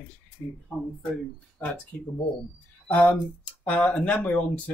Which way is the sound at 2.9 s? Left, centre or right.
Centre.